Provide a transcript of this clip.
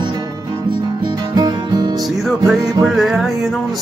See the paper lying on the